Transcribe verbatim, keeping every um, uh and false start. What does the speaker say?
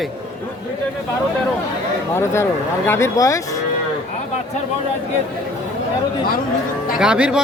বারো তেরো। বারো তেরো। আর গাভীর বয়স? বাচ্চার বয়স আজকে তেরো দিন। গাভীর বয়স।